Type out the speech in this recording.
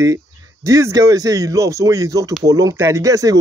This girl wey you say you love, so when you talk to for a long time, the girl say go.